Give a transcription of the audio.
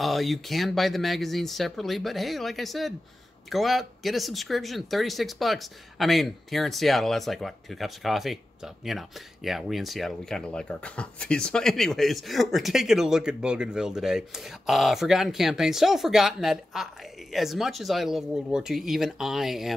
You can buy the magazine separately, but hey, like I said, go out, get a subscription, 36 bucks. I mean, here in Seattle, that's like, what, 2 cups of coffee? So, you know, yeah, we in Seattle, we kind of like our coffee. So anyways, we're taking a look at Bougainville today. Forgotten campaign. So forgotten that as much as I love World War II, even I am